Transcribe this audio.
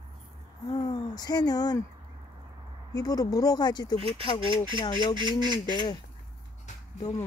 새는 입으로 물어가지도 못하고 그냥 여기 있는데 너무.